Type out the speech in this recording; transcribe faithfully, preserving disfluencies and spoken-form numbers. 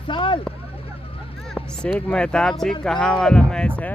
शेख मेहताब जी कहाँ वाला मैच है?